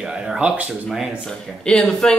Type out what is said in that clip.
They're hucksters, man. It's like Yeah, and the thing